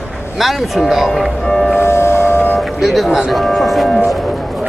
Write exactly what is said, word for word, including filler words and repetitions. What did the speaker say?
Mənim üçün də ağırdır. Bildiniz məni?